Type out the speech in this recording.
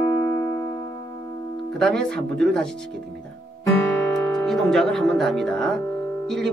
그 다음에 3분조를 다시 치게 됩니다. 자, 이 동작을 한 번 더 합니다. 1,